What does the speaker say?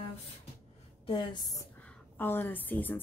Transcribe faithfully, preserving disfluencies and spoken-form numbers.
This All in a Season.